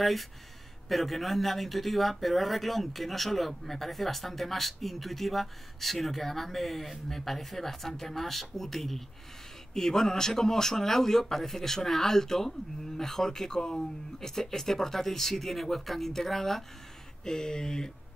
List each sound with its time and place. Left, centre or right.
0.0 s speech: centre